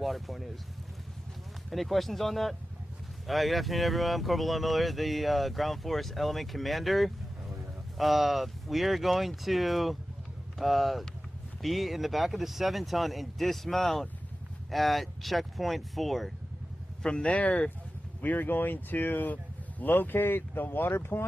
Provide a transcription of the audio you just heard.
Water point is. Any questions on that? All right, good afternoon, everyone. I'm Corporal Lohmiller, the Ground Force Element Commander. We are going to be in the back of the 7-ton and dismount at checkpoint 4. From there, we are going to locate the water point.